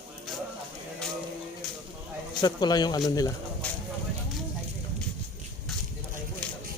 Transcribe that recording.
Set ko lang yung ano nila.